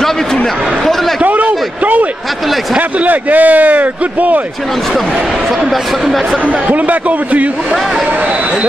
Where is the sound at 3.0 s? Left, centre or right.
Right.